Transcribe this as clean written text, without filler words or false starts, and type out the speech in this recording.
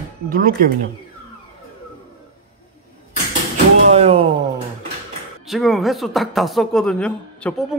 누를게요 그냥. 좋아요. 지금 횟수 딱 다 썼거든요. 저 뽑은.